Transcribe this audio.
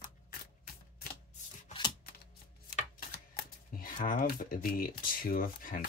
We have the Two of